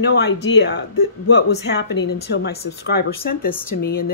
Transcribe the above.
No idea what was happening until my subscriber sent this to me, and